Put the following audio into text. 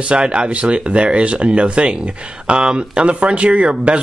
Side, obviously, there is no thing. On the front here, your bezel.